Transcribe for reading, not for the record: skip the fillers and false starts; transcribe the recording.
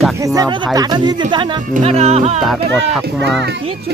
কাকিমা, ভাইজি, তারপর ঠাকুমা।